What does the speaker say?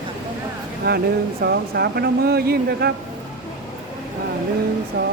หนึ่งสองสามพนมมือยิ้มเลยครับ หนึ่งสอง